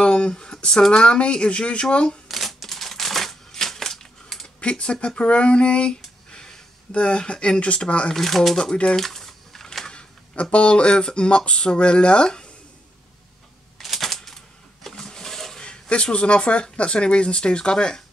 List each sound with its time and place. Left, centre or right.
0.0 s speech: left
2.2 s typewriter: centre
4.6 s speech: left
5.0 s a sound: left
8.1 s speech: centre
8.9 s a sound: centre
10.3 s speech: left
13.7 s a sound: centre
15.6 s speech: left